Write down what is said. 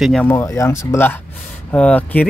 Mau yang sebelah kiri.